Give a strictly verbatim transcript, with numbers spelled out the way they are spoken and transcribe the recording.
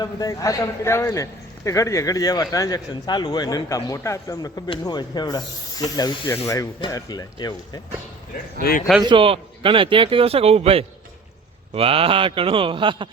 બધા ખાતામાં કર્યા હોય ને તે ઘડીએ ઘડીએ એવા ટ્રાન્ઝેક્શન ચાલુ હોય નનકા મોટા, એટલે અમને ખબર ન હોય કેવડા કેટલા રૂપિયાનું આવ્યું છે, એટલે એવું છે. એ ખર્ચો કણે ત્યાં કીધો છે કે હું ભાઈ વાહ કણો વાહ.